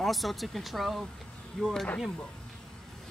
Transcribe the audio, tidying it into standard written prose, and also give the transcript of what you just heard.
Also to control your gimbal.